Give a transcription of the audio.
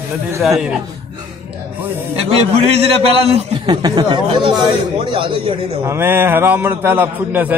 नदी से आई री। ए, बे फूटी जरा पहला नहीं। हमें हरामण पहला फूटने से।